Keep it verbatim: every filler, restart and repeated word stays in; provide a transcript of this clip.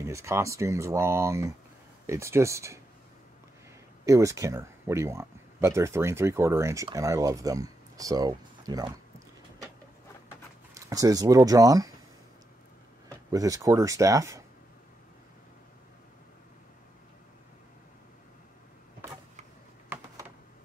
His costume's wrong. It's just, it was Kenner. What do you want? But they're three and three quarter inch, and I love them. So, you know. It says Little John with his quarter staff.